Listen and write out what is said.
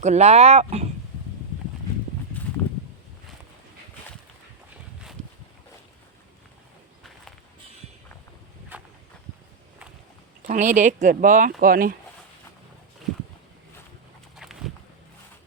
เกิดแล้ว ทางนี้เด็กเกิดบ่ก่อนนี่